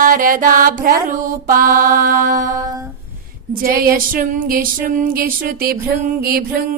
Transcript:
शारदाभ्ररूपा। जय शृङ्गि शृङ्गि श्रुति भृङ्गि।